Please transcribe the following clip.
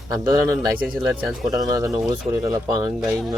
ಅಂತಂದ್ರೆ ನನ್ನ ಲೈಸೆನ್ಸ್ ಇಲ್ಲ, ಚಾನ್ಸ್ ಕೊಟ್ಟಾರ, ಅದನ್ನು ಉಳಿಸ್ಕೊಡಿರಲ್ಲಪ್ಪ, ಹಂಗೆ ಹಿಂಗೆ.